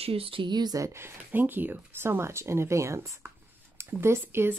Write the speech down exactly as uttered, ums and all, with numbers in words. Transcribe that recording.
Choose to use it. Thank you so much in advance. This is